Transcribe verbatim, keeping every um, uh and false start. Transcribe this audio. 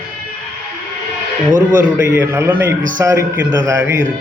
ஒருவருடைய நலனை விசாரிக்கின்றதாக.